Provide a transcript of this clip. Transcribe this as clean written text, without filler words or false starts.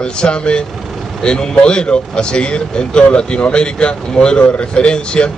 Al SAME en un modelo a seguir en toda Latinoamérica, un modelo de referencia.